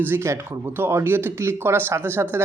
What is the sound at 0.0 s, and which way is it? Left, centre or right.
Speech, right.